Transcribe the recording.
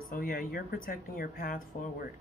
So yeah, you're protecting your path forward.